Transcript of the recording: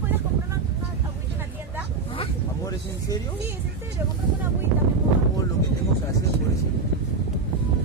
¿Puedes comprar una agüita en la tienda? Amor, ¿es en serio? Sí, es en serio, cómprame una agüita, mi amor. Amor, lo que tengo que hacer por eso.